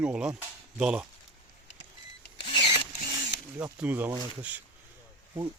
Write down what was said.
Olan dala yaptığımız zaman arkadaş bu.